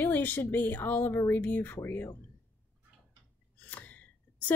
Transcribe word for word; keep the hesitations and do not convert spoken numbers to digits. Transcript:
Really should be all of a review for you. So.